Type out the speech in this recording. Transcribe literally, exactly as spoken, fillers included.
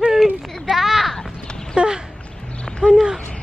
Stop. I know.